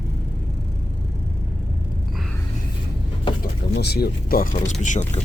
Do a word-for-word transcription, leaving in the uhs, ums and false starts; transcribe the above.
Так, а в нас є тахо розпечатка.